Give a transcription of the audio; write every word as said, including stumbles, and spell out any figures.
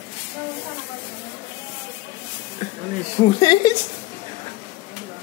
উনিশ।